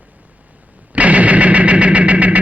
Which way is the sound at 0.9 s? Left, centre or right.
Right.